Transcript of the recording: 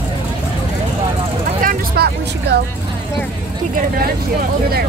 I found a spot we should go. Where? To get a better view. Over there.